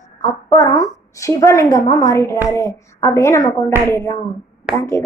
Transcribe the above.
அப்புறம் சிவலிங்கமாக மாறிடுறாரு. அப்படியே நம்ம கொண்டாடிடுறோம். Thank you.